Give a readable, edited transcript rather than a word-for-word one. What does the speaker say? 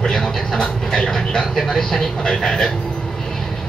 ご利用のお客様、向かい側2番線の列車にお乗り換えです。